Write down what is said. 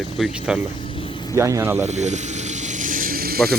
Bu iki tarla. Yan yanalar diyelim. Bakın.